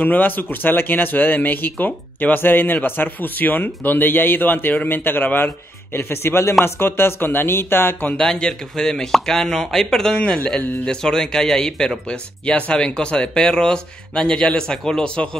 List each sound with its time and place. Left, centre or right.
0.0 s speech: left
5.9 s speech: left
8.2 s speech: centre